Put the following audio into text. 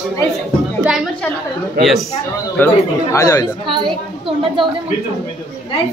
Timer चालू करा. Yes, करो, आ जाओ इधर. हा, एक तोंडात जाऊ दे मग.